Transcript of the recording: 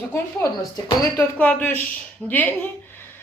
Закон подлости. Коли ти відкладуєш деньги,